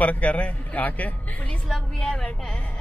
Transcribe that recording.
कर रहे हैं आके। पुलिस लोग भी है बैठे हैं।